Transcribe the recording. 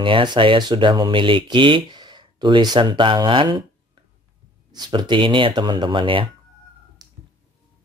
Ya, saya sudah memiliki tulisan tangan seperti ini ya teman-teman ya.